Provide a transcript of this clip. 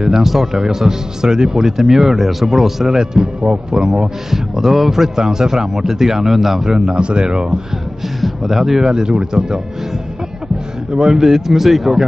Den startade vi och så strödde vi på lite mjöl där, så blåste det rätt ut på dem och då flyttade han sig framåt lite grann undan för undan så där och det hade ju väldigt roligt åt, ja. Det var en vit musikbok.